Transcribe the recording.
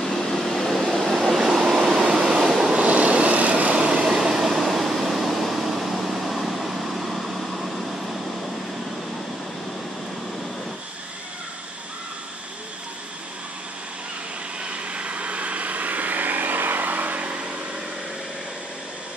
(no speech)